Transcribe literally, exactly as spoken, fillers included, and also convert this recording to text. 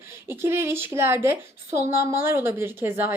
İkili ilişkilerde sonlanmalar olabilir keza.